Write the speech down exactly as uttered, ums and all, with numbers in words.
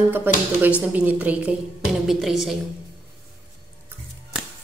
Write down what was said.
Ka pa dito guys na binitray kay. May nagbitray sa'yo.